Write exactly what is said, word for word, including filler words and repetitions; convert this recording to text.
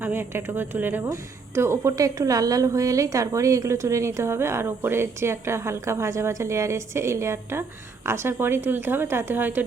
আমি একটা একটা করে তুলে নেব। তো ওপরটা একটু লাল লাল হয়ে এলেই তারপরে এগুলো তুলে নিতে হবে। আর ওপরের যে একটা হালকা ভাজা ভাজা লেয়ার এসছে, এই লেয়ারটা আসার পরেই তুলতে হবে, তাতে হয়তো।